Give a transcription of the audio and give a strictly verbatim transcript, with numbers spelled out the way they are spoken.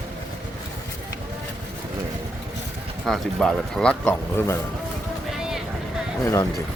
ห้าสิบบาทแล้วทะลักกล่องขึ้นมาเลย แน่นอนจริง